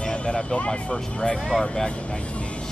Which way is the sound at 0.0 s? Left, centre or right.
Left.